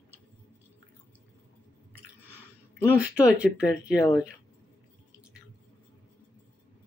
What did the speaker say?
Ну что теперь делать?